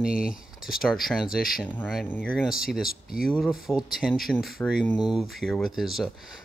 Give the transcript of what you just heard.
Knee to start transition, right? And you're going to see this beautiful tension-free move here with his